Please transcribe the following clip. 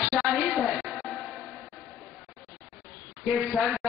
शाहिद है कि सर।